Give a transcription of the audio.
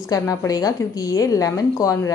करना पड़ेगा क्योंकि ये लेमन कॉर्न।